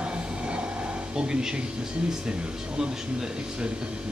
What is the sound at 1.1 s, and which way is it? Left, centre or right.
Speech, right.